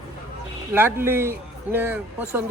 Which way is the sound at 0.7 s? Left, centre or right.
Centre.